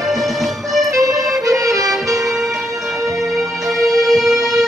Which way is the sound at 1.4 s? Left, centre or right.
Right.